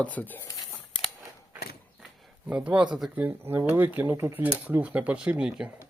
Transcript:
На 20 такий невеликий, ну, тут є люфт на подшипники.